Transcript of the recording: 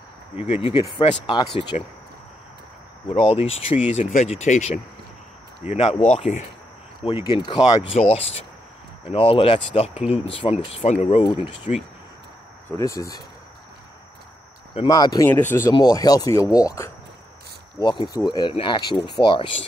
You get fresh oxygen with all these trees and vegetation. You're not walking where you're getting car exhaust and all of that stuff, pollutants from the road and the street. So this is, in my opinion, this is a more healthier walk, walking through an actual forest.